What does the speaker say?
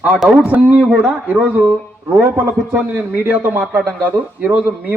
ఆ డౌట్స్ అన్నీ కూడా ఈరోజు లోపల కూర్చొని నేను మీడియాతో మాట్లాడడం కాదు, ఈరోజు మీ